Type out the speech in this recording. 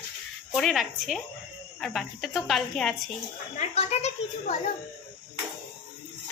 করে রাখছে, আর বাকিটা তো কালকে আছেই। আমার কথাটা কিছু বলো।